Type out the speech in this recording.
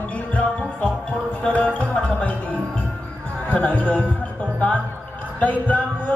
ดินเราทั้งสองคนเจริญพระพันธไมตรี ฉะไหนเลยท่านต้องการใจกลางเมือง